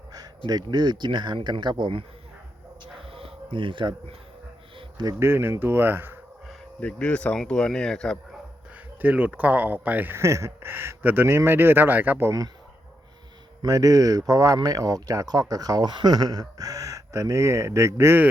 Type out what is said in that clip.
เด็กดื้อกินอาหารกันครับผม นี่ครับ เด็กดื้อหนึ่งตัว เด็กดื้อสองตัวเนี่ยครับ ที่หลุดข้อออกไป แต่ตัวนี้ไม่ดื้อเท่าไหร่ครับผม ไม่ดื้อเพราะว่าไม่ออกจากคอกกับเขา แต่นี่เด็กดื้อ